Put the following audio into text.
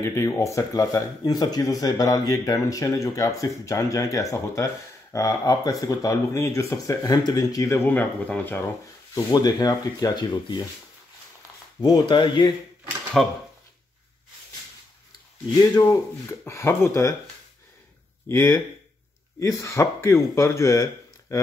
Negative offset कहलाता है। इन सब चीज़ों से बहरहाल ये एक डायमेंशन है जो कि आप सिर्फ जान जाएं कि ऐसा होता है, आपका इससे कोई ताल्लुक नहीं है। जो सबसे अहम तरीन चीज़ है वो मैं आपको बताना चाह रहा हूँ, तो वो देखें आपकी क्या चीज़ होती है। वो होता है ये हब। ये जो हब होता है, ये इस हब के ऊपर जो है।